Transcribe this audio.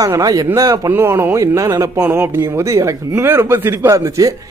என்ன பண்ணுவானோ என்ன நினைப்பானோ அப்படிங்கும் போது எனக்கு இன்னுமே ரொம்ப சிரிப்பா இருந்துச்சு.